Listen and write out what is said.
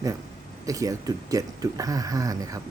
เนี่ยจะเขียน.7.55นะครับ